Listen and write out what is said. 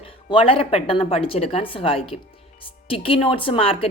വളരെ പെട്ടെന്ന് പഠിച്ചെടുക്കാൻ സഹായിക്കും. Sticky notes market.